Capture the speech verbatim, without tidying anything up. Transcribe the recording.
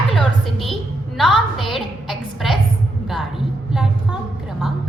Bangalore city Nanded express गाड़ी platform क्रमांक.